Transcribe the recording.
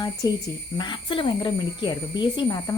ചേച്ചി മാത്സിൽ ഭയങ്കര മിടുക്കിയായിരുന്നു. BSc.